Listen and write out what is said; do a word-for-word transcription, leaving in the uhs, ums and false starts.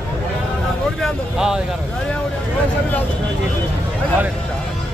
Road पे। हाँ।